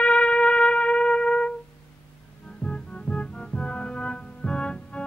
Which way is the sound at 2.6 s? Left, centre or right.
Left.